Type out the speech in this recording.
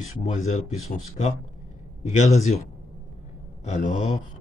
Moins 1 puissance k égale à 0. Alors.